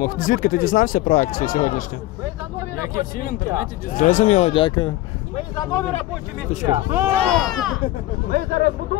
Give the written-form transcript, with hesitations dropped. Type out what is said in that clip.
Звідки ти дізнався про акцію сьогоднішню? Як і всі, в інтернеті дізнався. Зрозуміло, дякую. Ми за нові робочі місця. Ми за розбудову.